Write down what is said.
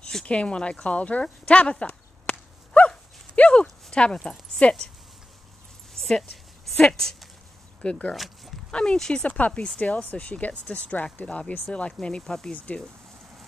She came when I called her. Tabitha! Whew! Yoo-hoo! Tabitha, sit. Sit. Sit. Good girl. I mean, she's a puppy still, so she gets distracted, obviously, like many puppies do.